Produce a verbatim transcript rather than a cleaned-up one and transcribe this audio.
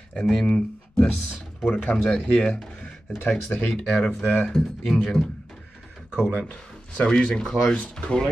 And then this water comes out here, it takes the heat out of the engine coolant. So we're using closed cooling.